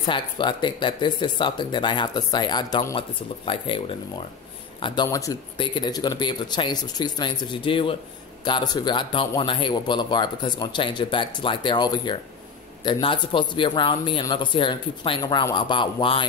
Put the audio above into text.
Text, but I think that this is something that I have to say. I don't want this to look like Hayward anymore. I don't want you thinking that you're going to be able to change some street names if you do. God is revealed. I don't want a Hayward Boulevard because it's going to change it back to like they're over here. They're not supposed to be around me, and I'm not going to sit here and keep playing around about why.